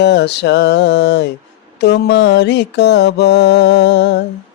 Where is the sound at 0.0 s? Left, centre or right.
Left.